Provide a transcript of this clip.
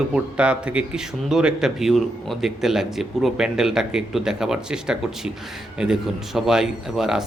উপরটা থেকে কি সুন্দর একটা ভিউ দেখতে লাগছে। পুরো প্যান্ডেলটাকে একটু দেখাবার চেষ্টা করছি। দেখুন সবাই এবার।